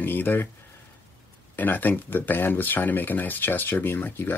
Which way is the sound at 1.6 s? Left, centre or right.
Left.